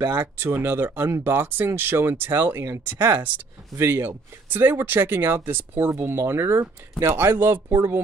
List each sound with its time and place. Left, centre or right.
0.0 s speech: right